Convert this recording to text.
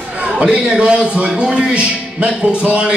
A lényeg az, hogy úgyis meg fogsz halni.